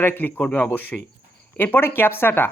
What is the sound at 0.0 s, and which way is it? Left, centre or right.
Speech, left.